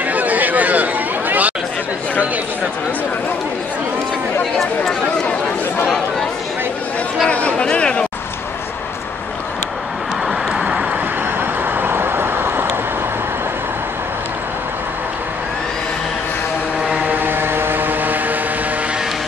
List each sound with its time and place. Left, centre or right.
0.0 s chatter: right
7.2 s chatter: left
7.7 s a sound: left
10.6 s vehicle: right
11.6 s vehicle: right
17.0 s vehicle: right